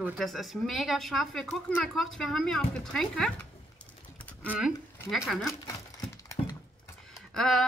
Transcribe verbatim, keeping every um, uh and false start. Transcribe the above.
Das ist mega scharf. Wir gucken mal kurz. Wir haben hier auch Getränke. Mhm, lecker, ne? Äh,